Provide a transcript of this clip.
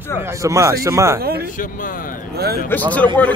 Shemai, Shemai. Shemai. Listen to the word of